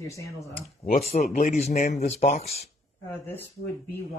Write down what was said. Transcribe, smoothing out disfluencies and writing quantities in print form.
Your sandals off. What's the lady's name of this box? This would be one.